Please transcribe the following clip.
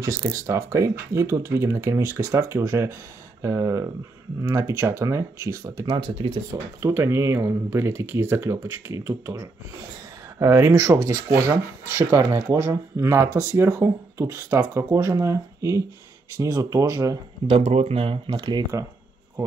Вставкой. И тут видим, на керамической вставке уже напечатаны числа 15, 30, 40. Тут они были такие заклепочки, и тут тоже. Ремешок здесь кожа, шикарная кожа, НАТО сверху, тут вставка кожаная и снизу тоже добротная наклейка.